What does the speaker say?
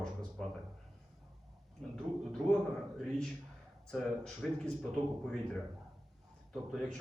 Важко спати. Друга річ — це швидкість потоку повітря. Тобто, якщо